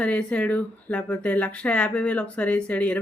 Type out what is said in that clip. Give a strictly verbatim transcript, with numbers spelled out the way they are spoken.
వేసాడు, లేకపోతే లక్ష యాభై వేలు ఒకసారి వేసాడు. ఇరవై.